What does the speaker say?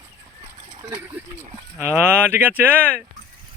হ্যাঁ, ঠিক আছে।